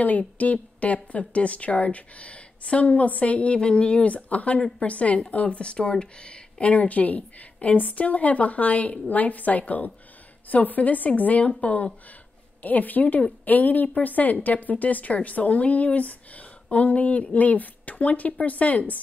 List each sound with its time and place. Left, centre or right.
0.4 s speech: left
6.7 s speech: left
12.6 s a woman's voice: left